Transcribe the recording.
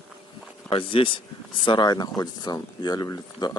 А здесь сарай находится. Я люблю туда.